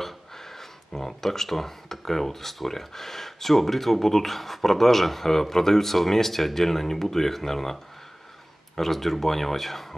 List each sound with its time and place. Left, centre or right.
0.0 s speech: centre